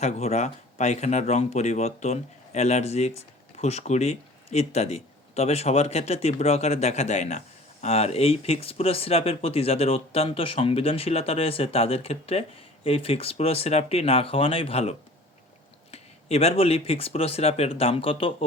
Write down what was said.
ঘোরা, পায়খানার রং পরিবর্তন, অ্যালার্জিক্স, ফুসকুড়ি ইত্যাদি। তবে সবার ক্ষেত্রে তীব্র আকারে দেখা দেয় না। আর এই ফিক্সপ্রো সিরাপের প্রতি যাদের অত্যন্ত সংবেদনশীলতা রয়েছে তাদের ক্ষেত্রে এই ফিক্সপ্রো সিরাপটি না খাওয়ানোই ভালো। এবার বলি ফিক্সপ্রো সিরাপের দাম কত।